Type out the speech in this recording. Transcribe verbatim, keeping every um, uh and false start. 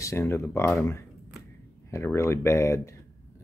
End of the bottom had a really bad.